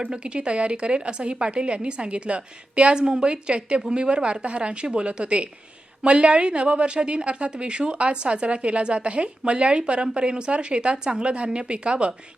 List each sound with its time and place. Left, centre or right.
0.1 s a woman's voice: right